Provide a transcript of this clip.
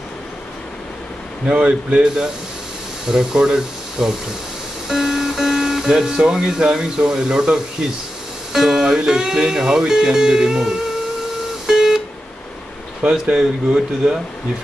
Now I play the recorded software. That song is having a lot of hiss, so I will explain how it can be removed. First I will go to the